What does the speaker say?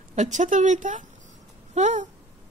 अच्छा था बेटा। हाँ।